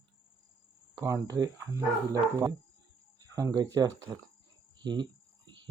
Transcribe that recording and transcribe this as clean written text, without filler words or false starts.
पांढरे आणि गुलाबी रंगाचे असतात. ही.